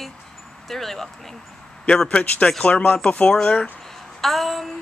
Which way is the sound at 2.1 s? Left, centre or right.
Left.